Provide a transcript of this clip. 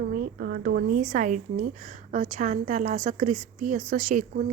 तुम्ही दोन्ही साईडनी छान त्याला असं क्रिस्पी असं शेकून.